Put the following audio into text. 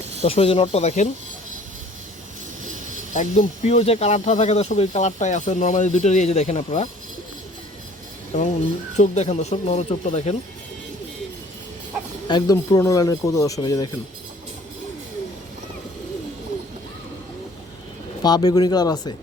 দর্শক, এই যে নটটা দেখেন, একদম পিওর যে কালারটা থাকে দর্শক, ওই কালারটাই আছে নর্মালি দুটোরই। এই যে দেখেন আপনারা, এবং চোখ দেখেন দর্শক, নর চোখটা দেখেন, একদম পুরোনো লাইনের কবুতর দর্শক। এই যে দেখেন, পা বেগুনি কালার আছে।